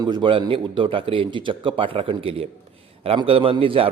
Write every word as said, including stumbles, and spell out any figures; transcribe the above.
भुजबळांनी उद्धव ठाकरे यांची चक्क पाठराखण केली आहे. राम कदमांनी जे.